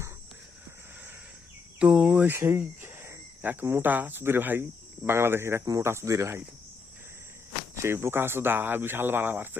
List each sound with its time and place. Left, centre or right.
1.8 s cricket: centre
2.3 s speech: right
7.8 s speech: right